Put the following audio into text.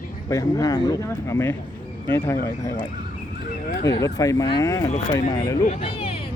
ไปห่างๆลูกเอาไหมแม่ถ่ายไว้ถ่ายไว้ เออรถไฟมา รถไฟมาแล้วลูก